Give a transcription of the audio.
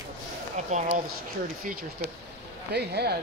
Up on all the security features, but they had.